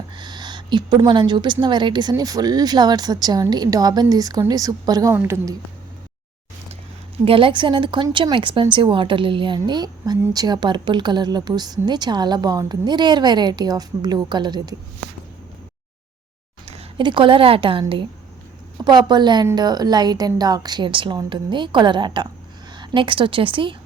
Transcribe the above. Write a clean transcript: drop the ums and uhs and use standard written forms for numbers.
ఇప్పుడు మనం చూపిస్తున్న వెరైటీస్ అన్ని ఫుల్ ఫ్లవర్స్ వచ్చాయండి. డాబెన్ తీసుకోండి, సూపర్గా ఉంటుంది. గెలాక్సీ అనేది కొంచెం expensive water lily అండి. మంచిగా పర్పుల్ కలర్లో పూస్తుంది, చాలా బాగుంటుంది. Rare variety of blue colour ఇది. ఇది కొలరాటా అండి. Purple and light and dark షేడ్స్లో ఉంటుంది కొలరాటా. నెక్స్ట్ వచ్చేసి.